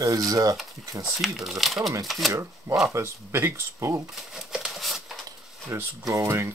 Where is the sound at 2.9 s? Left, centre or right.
Right.